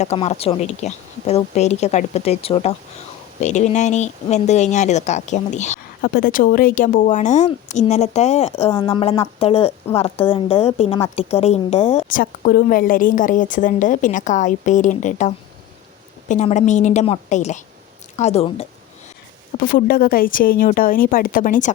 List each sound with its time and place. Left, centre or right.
0.0 s speech: left
16.3 s speech: left
19.5 s a woman's voice: left